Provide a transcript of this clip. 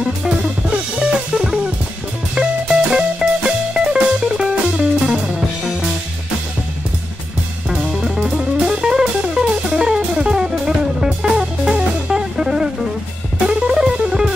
(no speech)